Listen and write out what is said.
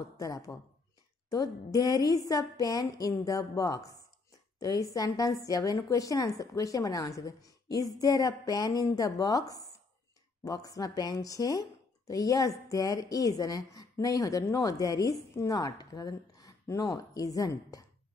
ઉત્તર આપો. તો "There is a pen in the box." તો એ સેન્ટેન્સ છે. હવે એનું question answer, question બનાવવાનું છે. Is there a pen in the box? બોક્સમાં પેન છે? તો "Yes, there is." અને નહીં હોય તો "No, there is not." No, isn't.